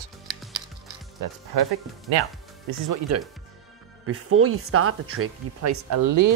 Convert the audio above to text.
That's perfect. Now, this is what you do. Before you start the trick, you place a little